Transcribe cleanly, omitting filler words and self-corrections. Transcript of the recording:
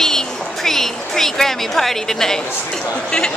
Pre-Grammy party tonight.